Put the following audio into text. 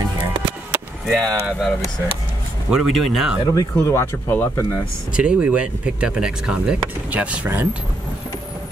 In here. Yeah, that'll be sick. What are we doing now? It'll be cool to watch her pull up in this. Today we went and picked up an ex-convict, Jeff's friend.